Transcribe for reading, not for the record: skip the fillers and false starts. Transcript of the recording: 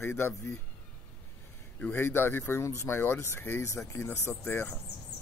Rei Davi. E o rei Davi foi um dos maiores reis aqui nessa terra.